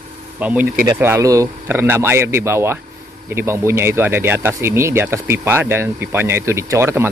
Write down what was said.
Bambunya tidak selalu terendam air di bawah. Jadi bambunya itu ada di atas ini, di atas pipa, dan pipanya itu dicor, teman.